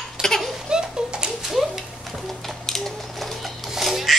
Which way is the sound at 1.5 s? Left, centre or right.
Centre.